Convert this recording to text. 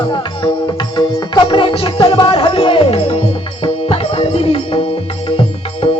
कमरेची तलवार हवी आहे. तलवार दिली.